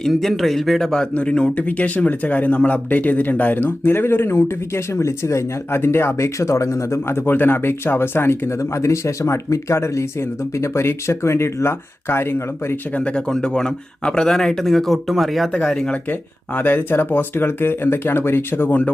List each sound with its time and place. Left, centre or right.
0.1 s speech: centre
1.1 s speech: centre; by 12.7 s left
12.9 s speech: centre
15.6 s speech: centre
16.6 s speech: left